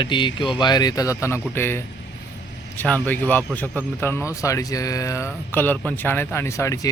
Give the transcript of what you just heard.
किंवा बाहेर येता जाताना कुठे छानपैकी वापरू शकतात मित्रांनो. साडीचे कलर पण छान आहेत आणि साडीचे.